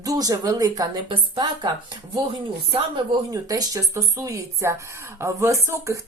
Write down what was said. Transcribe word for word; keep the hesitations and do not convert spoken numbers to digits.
Дуже велика небезпека вогню, саме вогню, те, що стосується високих.